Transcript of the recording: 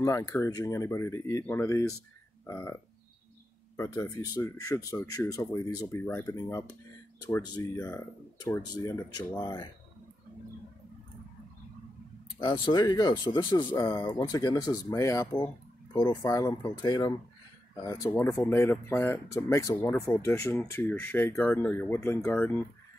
I'm not encouraging anybody to eat one of these, but if you should so choose, hopefully these will be ripening up towards the end of July. So there you go. So this is, once again, this is Mayapple, Podophyllum peltatum. It's a wonderful native plant. It makes a wonderful addition to your shade garden or your woodland garden.